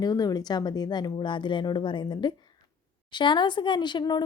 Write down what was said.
അനു എന്ന് വിളിച്ചാൽ മതി എന്ന് അനുമോൾ ആദിലേനോട് പറയുന്നുണ്ട്. ഷാനവാസൊക്കെ അനീഷേട്ടനോട്.